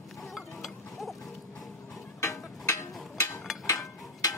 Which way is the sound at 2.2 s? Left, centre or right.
Left.